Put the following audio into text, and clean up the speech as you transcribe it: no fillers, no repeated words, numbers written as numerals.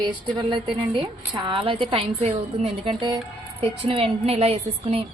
Paste వల్ల అయితేనండి చాలా అయితే టైం సేవ్ అవుతుంది. ఎందుకంటే తెచ్చిన వెంటనే ఇలా వేసేసుకుని.